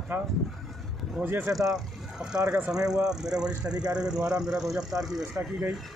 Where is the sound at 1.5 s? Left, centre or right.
Centre.